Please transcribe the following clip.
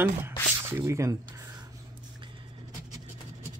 Let's see if we can.